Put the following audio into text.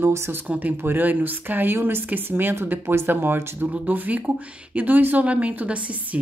Seus contemporâneos, caiu no esquecimento depois da morte do Ludovico e do isolamento da Sicília.